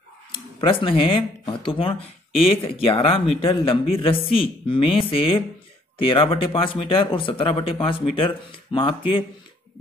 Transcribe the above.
प्रश्न है महत्वपूर्ण, एक 11 मीटर लंबी रस्सी में से 13/5 मीटर और 17/5 मीटर माप के